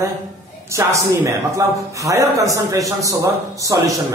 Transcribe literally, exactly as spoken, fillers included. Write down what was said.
चाशनी में, मतलब higher concentration sugar solution में।